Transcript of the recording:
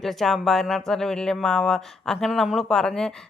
ചാമ്പ, അതിനകത്ത് നല്ല വലിയ മാവ്, അങ്ങനെ നമ്മൾ പറഞ്ഞ്.